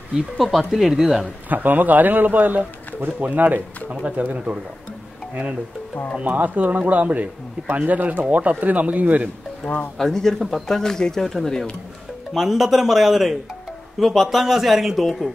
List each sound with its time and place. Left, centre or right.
0.4 s speech: centre
1.5 s a man's voice: right
6.2 s a man's voice: right
9.9 s speech: centre
12.4 s speech: centre